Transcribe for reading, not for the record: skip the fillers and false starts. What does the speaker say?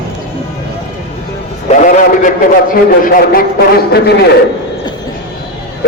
ব্যানারে আমি দেখতে পাচ্ছি যে সার্বিক পরিস্থিতি নিয়ে।